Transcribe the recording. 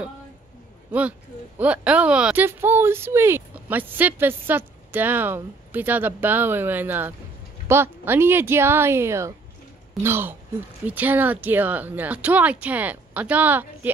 Whatever. Just fall asleep. My zip is shut down because the battery ran out. But I need to get out of here. No, we cannot get out now. I can't. I got the.